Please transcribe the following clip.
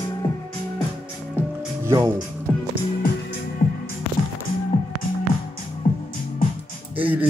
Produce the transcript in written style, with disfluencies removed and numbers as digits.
Yo. It